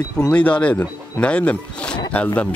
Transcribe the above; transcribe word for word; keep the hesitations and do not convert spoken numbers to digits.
Bunu idarə edin. Nə edim? Əldən.